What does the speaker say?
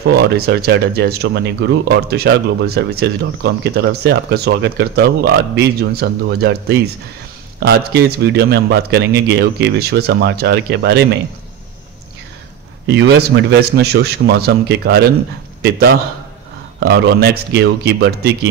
और researcher eight एस्ट्रोमनी गुरु और tusharglobalservices.com की तरफ से आपका स्वागत करता हूँ। आज 20 जून सन 2023। आज के इस वीडियो में हम बात करेंगे गेहूं के विश्व समाचार के बारे में। यूएस मिडवेस्ट में शुष्क मौसम के कारण पिता और नेक्स्ट गेहूं की बढ़ती।